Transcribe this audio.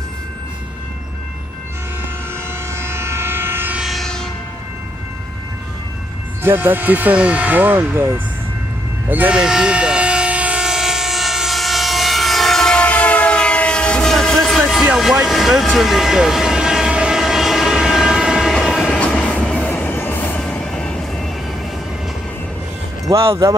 Yeah, that different horn, guys. I never hear that. This is my first time see a white Metrolink, guys. Wow, that